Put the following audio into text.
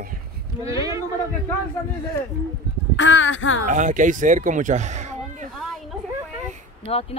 Que le den el número que calza, dice. Ah, aquí hay cerco, mucha. Ay, no se fue. No, aquí no.